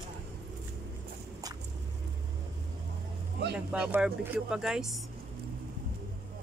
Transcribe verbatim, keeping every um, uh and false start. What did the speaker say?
Ay, nagba-barbecue pa guys.